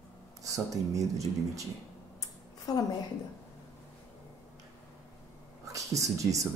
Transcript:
Só tem medo de admitir. Fala merda. O que isso diz sobre